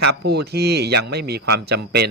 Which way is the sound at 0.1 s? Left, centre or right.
Right.